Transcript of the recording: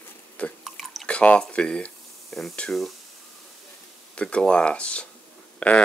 The coffee into the glass.